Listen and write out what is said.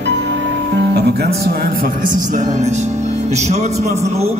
Aber ganz so einfach ist es leider nicht. Ich schaue jetzt mal von oben.